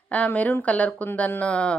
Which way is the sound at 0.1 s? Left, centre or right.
Left.